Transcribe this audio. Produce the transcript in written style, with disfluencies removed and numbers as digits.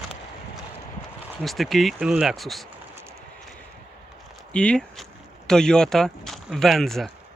Ось такий Lexus. І Toyota Venza.